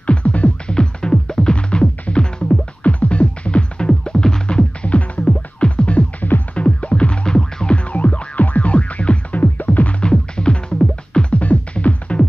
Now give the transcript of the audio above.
(no speech)